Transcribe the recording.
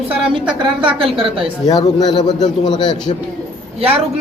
आम्ही तक्रार दाखल करत आहे सर. या रुग्णालयाबद्दल तुम्हाला काय आक्षेप? या रुग्ण.